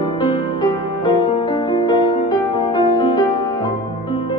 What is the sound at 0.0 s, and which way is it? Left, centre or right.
Music, centre.